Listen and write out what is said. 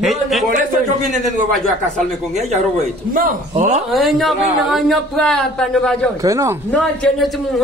Por eso yo vine de Nueva York a casarme con ella, Roberto. No, no, él no vino, él no fue para Nueva York. ¿Qué no? No, él tiene su mujer.